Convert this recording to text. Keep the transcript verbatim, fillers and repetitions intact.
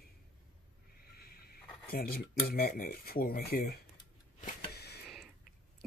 Damn, this, this magnet pulling right here.